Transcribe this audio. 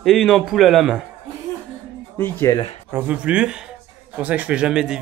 Et une ampoule à la main. Nickel. J'en peux plus. C'est pour ça que je fais jamais des